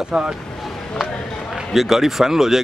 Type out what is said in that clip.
60। ये गाड़ी फाइनल हो जाएगी।